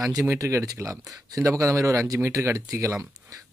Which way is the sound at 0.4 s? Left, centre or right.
Right.